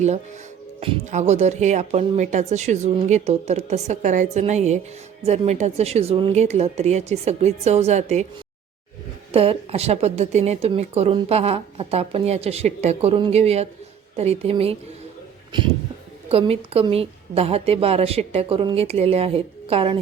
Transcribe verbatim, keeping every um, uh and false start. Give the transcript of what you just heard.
अगोदर हे आपण मिठाचं शिजवून घेतो, तर तसं करायचं नाही आहे. जर मिठाचं शिजवून घेतलं तर याची सगळी चव जाते. तर अशा पद्धतीने तुम्ही करून पहा. आता आपण याच्या शिट्ट्या करून घेऊयात. तर इथे मी कमीत कमी दहा ते बारा शिट्ट्या करून घेतलेल्या आहेत, कारण.